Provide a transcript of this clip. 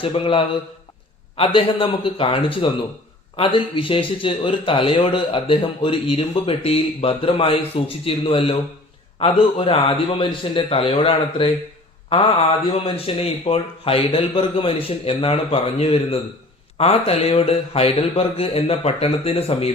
ബംഗ്ലാവ് അദ്ദേഹം നമുക്ക് കാണിച്ചു തന്നു. അതിൽ വിശേഷിച്ച് ഒരു തലയോട് അദ്ദേഹം ഒരു ഇരുമ്പ് പെട്ടിയിൽ ഭദ്രമായി സൂക്ഷിച്ചിരുന്നുവല്ലോ. അത് ഒരു ആദിമ മനുഷ്യന്റെ തലയോടാണത്രേ. ആ ആദിമ മനുഷ്യനെ ഇപ്പോൾ ഹൈഡൽബർഗ് മനുഷ്യൻ എന്നാണ് പറഞ്ഞു വരുന്നത്. ആ തലയോട് ഹൈഡൽബർഗ് എന്ന പട്ടണത്തിന് സമീപം.